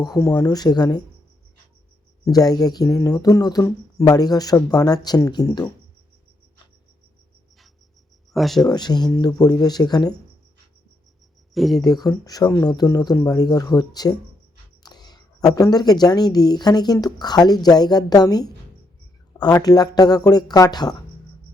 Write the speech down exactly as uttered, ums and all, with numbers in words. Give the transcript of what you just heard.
বহু মানুষ এখানে জায়গা কিনে নতুন নতুন বাড়িঘর সব বানাচ্ছেন কিন্তু। আশেপাশে হিন্দু পরিবেশ এখানে। এই যে দেখুন, সব নতুন নতুন বাড়িঘর হচ্ছে। আপনাদেরকে জানিয়ে দিই, এখানে কিন্তু খালি জায়গার দামই আট লাখ টাকা করে কাঠা।